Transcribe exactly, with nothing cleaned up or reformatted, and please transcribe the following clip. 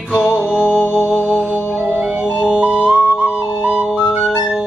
Cold.